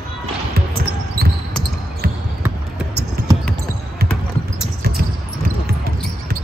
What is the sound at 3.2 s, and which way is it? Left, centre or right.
Basketball bounce, right.